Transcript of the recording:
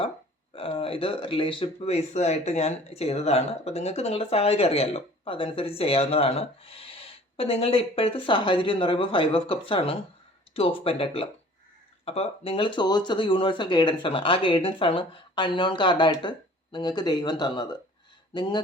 ഇത് relationship base ആയിട്ട് ഞാൻ ചെയ്തതാണ്. അപ്പോൾ നിങ്ങൾക്ക് നിങ്ങളുടെ സാഹചര്യം അറിയാമല്ലോ, അപ്പോൾ അതനുസരിച്ച് ചെയ്യാവുന്നതാണ്. അപ്പോൾ നിങ്ങളുടെ ഇപ്പോഴത്തെ സാഹചര്യം എന്ന് പറയുമ്പോൾ five of cups ആണ്, two of pentacle. അപ്പോൾ നിങ്ങൾ ചോദിച്ചത് യൂണിവേഴ്സൽ ഗൈഡൻസ് ആണ്. ആ ഗൈഡൻസ് ആണ് അൺനോൺ കാർഡായിട്ട് നിങ്ങൾക്ക് ദൈവം തന്നത്. നിങ്ങൾക്ക്.